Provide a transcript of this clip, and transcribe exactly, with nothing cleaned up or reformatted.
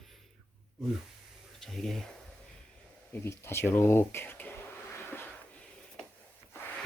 어휴, 자, 이게 여기 다시 요렇게 이렇게.